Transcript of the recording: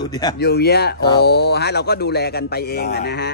เนี่ย อยู่เงี้ยโอ้ฮะเราก็ดูแลกันไปเองอะนะฮะ